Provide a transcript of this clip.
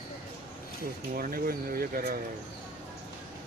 उस मोरनी को ये कर रहा था।